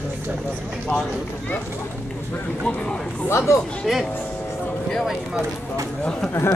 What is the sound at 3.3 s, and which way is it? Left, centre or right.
Speech, left.